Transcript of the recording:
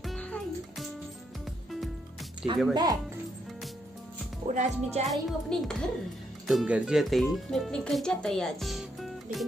ठीक है भाई। और आज मैं जा रही हूँ अपने घर। तुम घर जाते ही? मैं अपने घर जाता ही आज, लेकिन।